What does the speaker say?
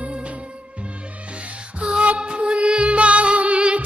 아픈 마음.